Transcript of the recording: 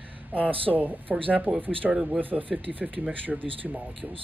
So, for example, if we started with a 50-50 mixture of these two molecules.